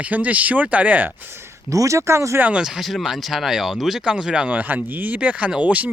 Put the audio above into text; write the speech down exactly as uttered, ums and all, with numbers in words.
현재 시월 달에 누적 강수량은 사실은 많지 않아요. 누적 강수량은 한 이백오십.